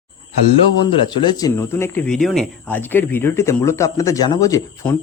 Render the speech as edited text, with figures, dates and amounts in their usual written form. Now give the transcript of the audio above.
Hello বন্ধুরা, চলে এসেছি নতুন একটি ভিডিও নিয়ে। আজকের ভিডিওটিতে মূলত আপনাদের জানাবো যে ফোনপে।